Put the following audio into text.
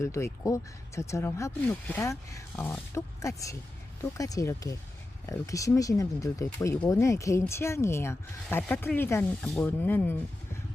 도 있고 저처럼 화분 높이랑 똑같이 이렇게 심으시는 분들도 있고, 이거는 개인 취향이에요. 맞다 틀리다 뭐는.